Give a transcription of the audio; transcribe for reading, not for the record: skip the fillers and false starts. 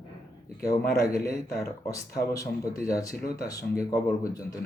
কেউ মারা গেলে তার অস্থাবর সম্পত্তি যা ছিল তার সঙ্গে কবর পর্যন্ত।